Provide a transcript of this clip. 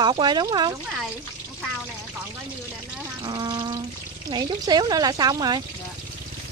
Bột rồi đúng không? Đúng rồi, con thao nè, còn có nhiêu nè nó ha. Này chút xíu nữa là xong rồi. Dạ.